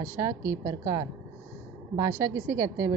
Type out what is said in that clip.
भाषा के प्रकार। भाषा किसे कहते हैं?